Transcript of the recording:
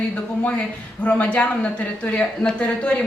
Допомоги громадянам на території.